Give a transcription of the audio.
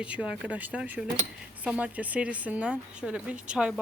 Geçiyor arkadaşlar. Şöyle Samatya serisinden şöyle bir çay.